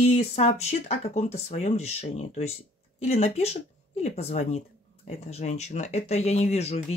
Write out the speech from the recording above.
И сообщит о каком-то своем решении. То есть или напишет, или позвонит эта женщина. Это я не вижу.